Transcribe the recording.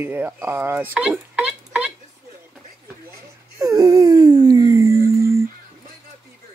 Squeak.